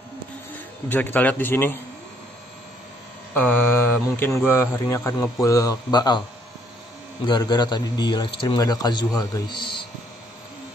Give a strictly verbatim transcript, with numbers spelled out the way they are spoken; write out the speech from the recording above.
Bisa kita lihat di sini. Uh, mungkin gue hari ini akan ngepull Baal. Gara-gara tadi di live stream gak ada Kazuha guys.